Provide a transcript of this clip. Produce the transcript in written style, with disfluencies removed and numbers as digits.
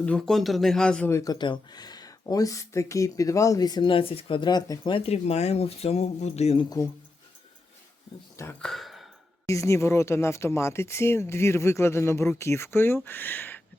Двохконтурний газовий котел. Ось такий підвал, 18 квадратних метрів маємо в цьому будинку. Ось так. В'їзні ворота на автоматиці, двір викладено бруківкою.